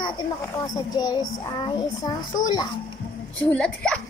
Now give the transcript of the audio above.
Natin makukuha sa Jerry's ay isang sulat. Sulat?